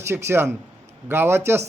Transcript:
शिक्षण गावाच्या.